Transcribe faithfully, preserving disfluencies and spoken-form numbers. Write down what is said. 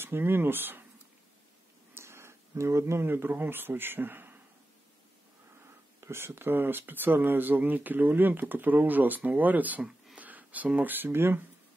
Ни минус, ни в одном, ни в другом случае. То есть это специально я взял никелевую ленту, которая ужасно варится сама к себе.